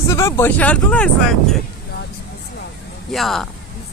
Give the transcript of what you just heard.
Sefer başardılar sanki. Daha çıkması lazım. Ya.